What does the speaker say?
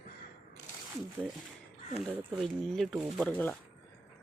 ഇത് കണ്ടതൊക്കെ വലിയ ട്യൂബറുകളാണ്.